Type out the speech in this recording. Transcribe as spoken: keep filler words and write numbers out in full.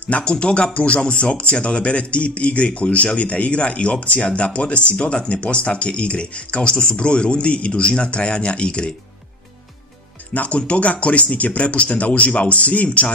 Nakon toga pruža mu se opcija da odabere tip igre koju želi da igra i opcija da podesi dodatne postavke igre, kao što su broj rundi i dužina trajanja igre. Nakon toga korisnik je prepušten da uživa u svim čarima.